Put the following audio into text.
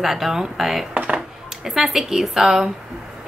I don't, but it's not sticky, so.